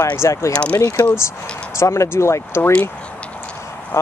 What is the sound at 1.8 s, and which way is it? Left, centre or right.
Speech, left.